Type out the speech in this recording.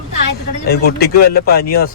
കുട്ടിക്ക് വല്ല പനിയോ?